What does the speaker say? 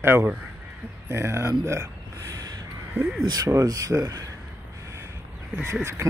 Ever. And this was it's